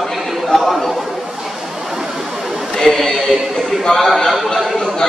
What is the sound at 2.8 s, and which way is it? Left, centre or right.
A man's voice, centre.